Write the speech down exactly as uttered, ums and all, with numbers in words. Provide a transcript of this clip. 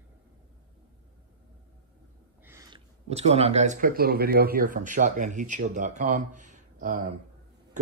What's going on, guys? Quick little video here from shotgun heat shield dot com. Um,